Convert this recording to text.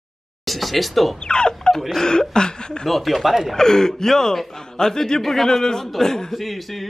Es esto? Tú eres... No, tío, para ya. Yo, hace tiempo que no nos... Pronto, ¿no? Sí.